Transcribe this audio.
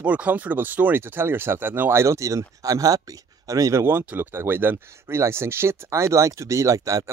More comfortable story to tell yourself that, no, I'm happy. I don't even want to look that way, than realizing, shit, I'd like to be like that.